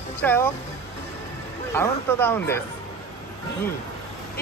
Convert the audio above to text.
来たよ。カウントダウンです。2、